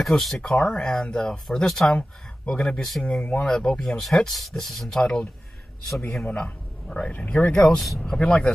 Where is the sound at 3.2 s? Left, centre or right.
Left.